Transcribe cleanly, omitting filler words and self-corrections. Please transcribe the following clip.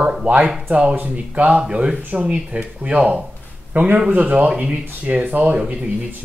Wiped out이니까 멸종이 됐고요. 병렬 구조죠. In which에서 여기도 in which.